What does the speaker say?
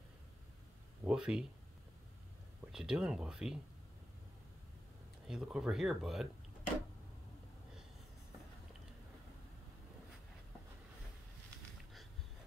Woofy. What you doing, Woofy? Hey, look over here, bud.